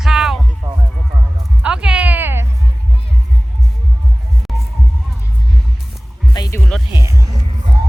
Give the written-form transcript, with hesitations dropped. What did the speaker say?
ข้าว โอเค ไปดูรถแห่